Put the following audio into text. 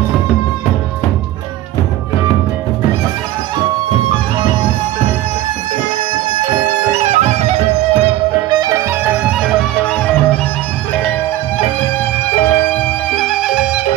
(no speech)